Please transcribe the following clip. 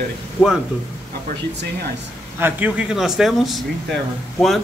Quanto? A partir de R$ 100. Aqui o que que nós temos? Green Terror. Quanto?